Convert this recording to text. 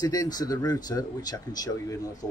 Into the router, which I can show you in a little